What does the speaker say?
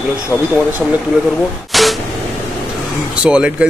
এগুলো সবই তোমাদের সামনে তুলে ধরবো। So alright guys.